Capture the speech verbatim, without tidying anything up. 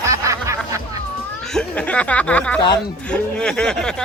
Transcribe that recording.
หมดกัน